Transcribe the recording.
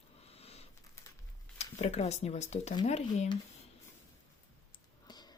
Прекрасні у вас тут енергії.